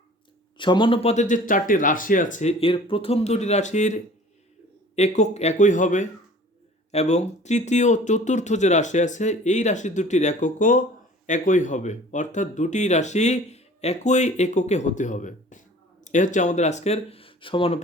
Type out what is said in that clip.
সমানুপাতের যে চারটি রাশি আছে, এর প্রথম দুটি রাশির একক একই হবে এবং তৃতীয় ও চতুর্থ যে রাশি আছে এই রাশি দুটির এককও একই হবে, অর্থাৎ দুটি রাশি একই এককে হতে হবে। এ হচ্ছে আমাদের আজকের সমানুপাত।